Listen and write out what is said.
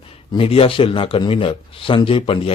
Media સેલના convener Sanjay Pandya.